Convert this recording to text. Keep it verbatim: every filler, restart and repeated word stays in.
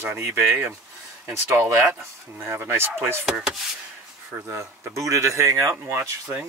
On eBay and install that and have a nice place for for the, the Buddha to hang out and watch things.